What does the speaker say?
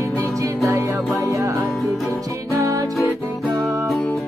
Daya baya andi.